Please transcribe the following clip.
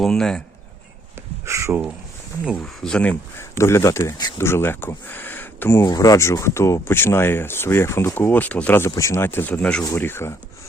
Головне, що за ним доглядати дуже легко. Тому раджу, хто починає своє фундуководство, зразу починайте з ведмежого горіха.